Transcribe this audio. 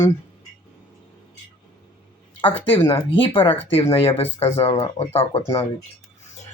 активна, гіперактивна, я би сказала. Отак от навіть.